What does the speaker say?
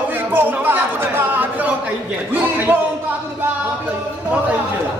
We conquer to the Babylon. We conquer to the Babylon.